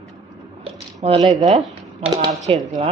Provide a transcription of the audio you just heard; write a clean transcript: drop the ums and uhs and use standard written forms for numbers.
முதல்ல இதை நம்ம அரைச்சி எடுக்கலாம்.